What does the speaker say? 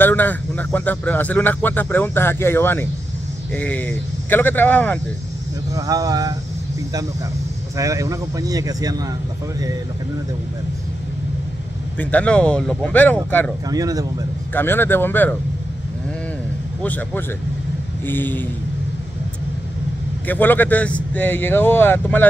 Hacerle unas cuantas preguntas aquí a Giovanni. ¿Qué es lo que trabajabas antes? Yo trabajaba pintando carros. O sea, era en una compañía que hacían los camiones de bomberos. ¿Pintando los bomberos o carros? Camiones de bomberos. Camiones de bomberos. Pucha, pucha. ¿Y qué fue lo que te llegó a tomar la